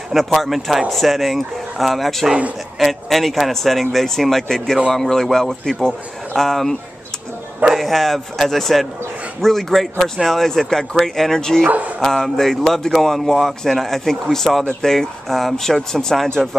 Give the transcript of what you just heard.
An apartment type setting, actually any kind of setting, they seem like they'd get along really well with people. They have, as I said, really great personalities. They've got great energy. They love to go on walks, and I think we saw that they showed some signs of